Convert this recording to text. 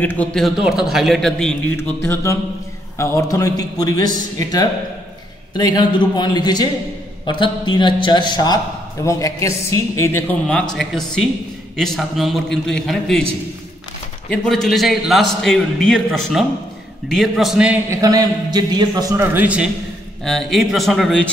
করতে হতো, অর্থাৎ হাইলাইটার দিয়ে ইন্ডিকেট করতে হতো। অর্থনৈতিক পরিবেশ এটা, তাহলে এখানে দুটো পয়েন্ট লিখেছে, অর্থাৎ 3 আর 4 7 এবং 1-এর সি, এই দেখো মার্কস 1-এর সি, এই 7 নম্বর কিন্তু এখানে পেয়েছে। এরপরে চলে যাই লাস্ট এই ডি এর প্রশ্ন। ডি এর প্রশ্নে এখানে যে ডি এর প্রশ্নটা রয়েছে, এই প্রশ্নটা রয়েছে।